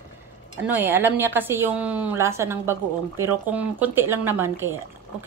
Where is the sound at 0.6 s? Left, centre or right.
Centre.